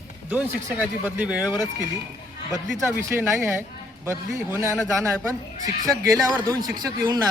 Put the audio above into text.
दोन शिक्षकाची बदली वेळेवरच केली. बदलीचा विषय नाही आहे, बदली होण्यानं जाणं आहे, पण शिक्षक गेल्यावर दोन शिक्षक येऊन.